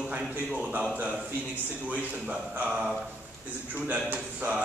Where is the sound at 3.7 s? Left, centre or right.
Right.